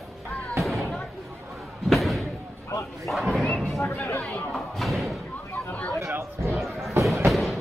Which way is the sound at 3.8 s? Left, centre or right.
Left.